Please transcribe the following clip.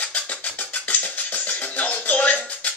Não tole.